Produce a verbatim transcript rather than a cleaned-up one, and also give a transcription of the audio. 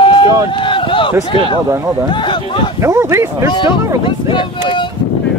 That's good. Well done, well done. No release. There's still no release there. Like,